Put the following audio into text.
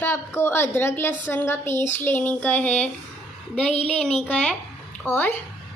आपको अदरक लहसुन का पेस्ट लेने का है, दही लेने का है और।